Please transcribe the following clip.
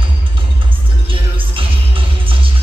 Stilettos.